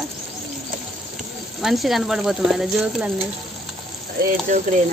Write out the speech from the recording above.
మనిషి కనపడిపోతుంది అలా జోకులు అన్నీ. ఏ జోకులేనా?